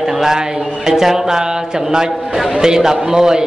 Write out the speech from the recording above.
ទាំងឡាយ។ អញ្ចឹងដល់ចំណុចទី11។